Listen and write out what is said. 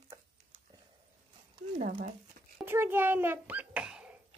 Ну, давай. Чудо.